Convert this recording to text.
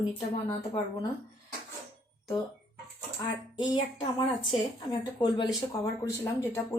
পনিরটা বানাতে পারবো না। তো আর এই একটা আমার আছে, আমি একটা কোলবালিশে কভার করেছিলাম, যেটা।